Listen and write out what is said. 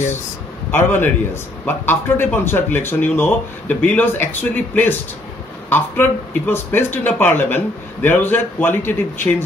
Urban areas. But after the Panchayat election, you know, the bill was actually placed. After it was placed in the parliament, there was a qualitative change.